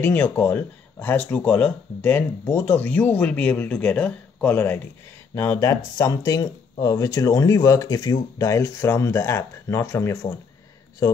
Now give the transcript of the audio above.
Your call has Truecaller, then both of you will be able to get a caller ID. Now that's something which will only work if you dial from the app, not from your phone. So